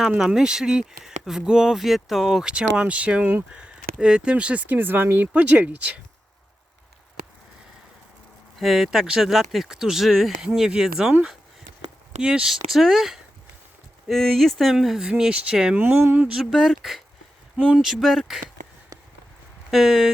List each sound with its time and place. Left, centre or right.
0.2 s speech: centre; by 5.3 s right
5.3 s speech: centre
8.5 s speech: centre
12.2 s speech: centre
16.2 s speech: centre
17.6 s speech: centre
17.8 s speech: centre
19.7 s speech: centre